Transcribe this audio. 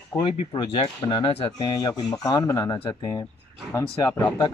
कोई भी प्रोजेक्ट बनाना चाहते हैं या कोई मकान बनाना चाहते हैं, हमसे आप राब्ता।